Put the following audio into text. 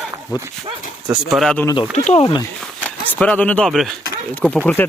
От це спереду недобре. Тут ми. Спереду недобре. Тако покрутити.